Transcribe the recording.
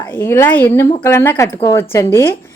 ఇలా ఎన్ని ముక్కలన్నా కట్టుకోవచ్చండి.